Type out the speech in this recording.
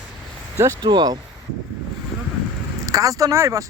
Just wow. কাজ তো নাই বাস।